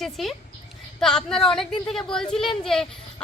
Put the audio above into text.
এসেছি। তো আপনারা অনেক দিন থেকে বলছিলেন যে